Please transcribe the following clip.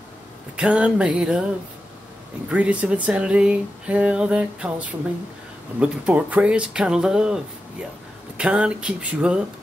The kind made of ingredients of insanity, hell that calls for me. I'm looking for a crazy kind of love, yeah, the kind that keeps you up.